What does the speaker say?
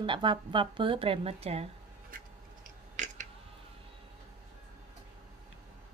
ដាក់វ៉ាពើប្រិមិត្តចា។